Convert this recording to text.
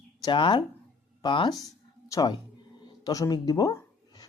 4 5 6, দশমিক দিব।